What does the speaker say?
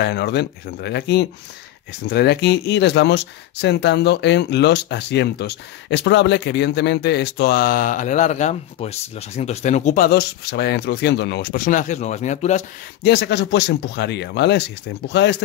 En orden. Este entraría aquí, este entraría aquí y les vamos sentando en los asientos. Es probable que evidentemente esto a la larga, pues los asientos estén ocupados, se vayan introduciendo nuevos personajes, nuevas miniaturas, y en ese caso pues se empujaría, ¿vale? Si este empuja a este,